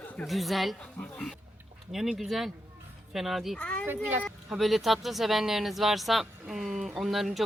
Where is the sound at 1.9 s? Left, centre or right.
Centre.